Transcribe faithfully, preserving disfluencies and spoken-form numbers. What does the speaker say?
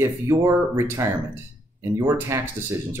If your retirement and your tax decisions